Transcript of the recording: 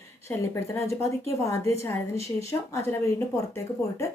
ശല്യപ്പെടുത്തണം വെച്ചാൽ പതുക്കെ വാതിൽ ചായതിന് ശേഷം അച്ഛനെ വീടിന് പുറത്തേക്ക് പോയിട്ട്.